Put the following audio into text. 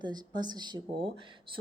벗으시고.